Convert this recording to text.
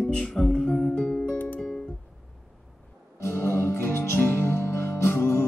처럼 하겠지.